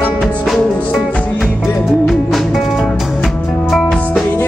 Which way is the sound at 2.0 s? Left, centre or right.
Centre.